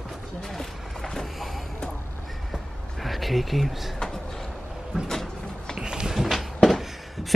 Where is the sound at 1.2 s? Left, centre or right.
Centre.